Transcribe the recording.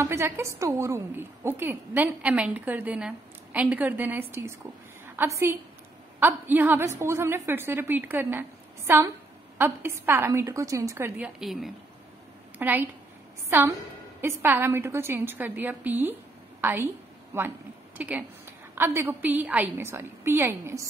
पे जाके स्टोर होंगी। Okay, then amend कर देना है, एंड कर देना है इस चीज को। अब सी, अब यहाँ पर सपोज हमने फिर से रिपीट करना है सम, अब इस पैरामीटर को चेंज कर दिया ए में, राइट। सम इस पैरामीटर को चेंज कर दिया PI1 में, ठीक है। अब देखो PI में, सॉरी PI में।